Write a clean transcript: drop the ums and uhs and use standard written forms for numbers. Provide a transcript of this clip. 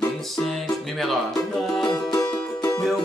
Incêndio, Mi menor. Meu.